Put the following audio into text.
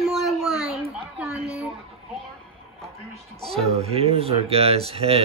More wine on it. So here's our guy's head.